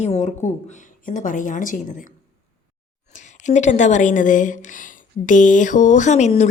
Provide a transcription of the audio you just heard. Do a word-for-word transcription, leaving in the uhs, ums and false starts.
ഓർക്കൂ എന്ന് പറയുകയാണ് ചെയ്യുന്നത്. എന്നിട്ടെന്താ പറയുന്നത്? ദേഹോഹമെന്നുള്ള.